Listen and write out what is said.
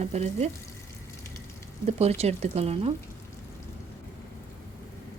பிறகு இது பொரித்து எடுத்துக்கொள்ளணும்.